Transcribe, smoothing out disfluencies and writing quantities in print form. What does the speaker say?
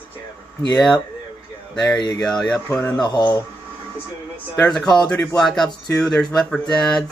Yep. There you go. Yep, put in the hole. There's a Call of Duty Black Ops 2. There's Left 4 Dead.